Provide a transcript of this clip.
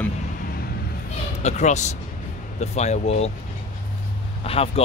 Across the firewall, I have got